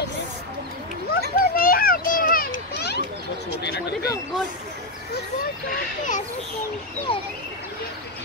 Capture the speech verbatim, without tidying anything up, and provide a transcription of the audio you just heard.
वो नहीं आते हैं। वो छोटे ना, वो देखो गोट। वो बहुत छोटे हैं, वो।